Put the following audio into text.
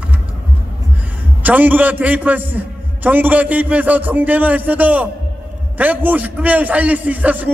정부가 개입해서 통제만 했어도 159명 살릴 수 있었습니다.